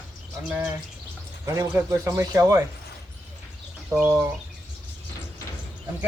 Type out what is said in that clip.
અને ઘણી વખત કોઈ સમસ્યા હોય તો એમ કે.